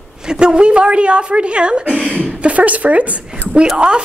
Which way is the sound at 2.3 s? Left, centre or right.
Right.